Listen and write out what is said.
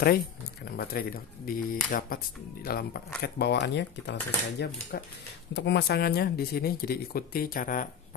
Karena baterai tidak didapat di dalam paket bawaannya, kita langsung saja buka. Untuk pemasangannya di sini, jadi ikuti cara.